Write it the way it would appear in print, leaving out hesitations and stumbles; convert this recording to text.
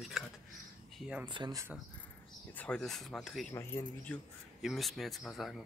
Ich gerade hier am Fenster. Jetzt heute ist es mal, drehe ich mal hier ein Video. Ihr müsst mir jetzt mal sagen,